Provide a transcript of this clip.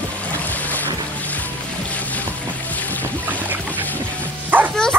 It feels